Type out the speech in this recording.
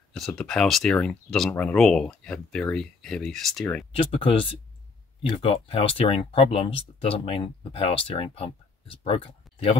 It's that the power steering doesn't run at all. You have very heavy steering. Just because you've got power steering problems doesn't mean the power steering pump is broken. The other